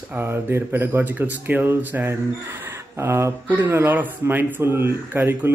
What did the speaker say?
Their pedagogical skills and put in a lot of mindful curriculum.